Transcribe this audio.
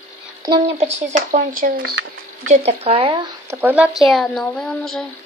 Она у меня почти закончилась. Идет такой лак, я новый он уже.